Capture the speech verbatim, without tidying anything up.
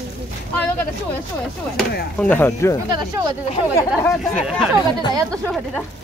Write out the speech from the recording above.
あ、よかった、賞や賞や賞や。ほんなら、よかった、賞が出た、賞が出た。賞が出た、やっと賞が出た。